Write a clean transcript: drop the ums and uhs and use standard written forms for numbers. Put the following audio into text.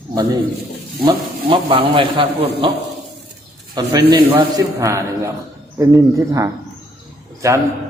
บัดนี้มาบังไว้คักโพดเนาะ มันไปเน้นว่า 15 นี่แล้ว ไปเน้น 15 อาจารย์